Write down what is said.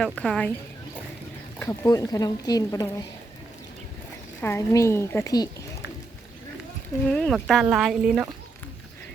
จ้าขาย ข้าวปุ้นขนมจีนปะลุงเอ้ย ขายหมี่กะทิ หมักตาลลายอีหลีเนาะ